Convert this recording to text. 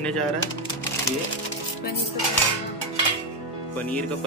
जा रहा है ये पनीर का।